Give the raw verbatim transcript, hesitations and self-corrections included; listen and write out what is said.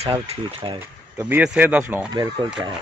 सब ठीक ठाक। तबीयत सेहत दा सुनाओ। बिल्कुल ठीक।